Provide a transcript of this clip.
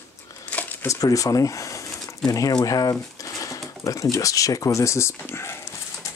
That's pretty funny. And here we have, let me just check what this is.